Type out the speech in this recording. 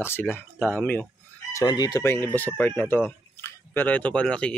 Sila. Dami oh. So andito pa yung iba sa part na to. Pero ito pala nakikita.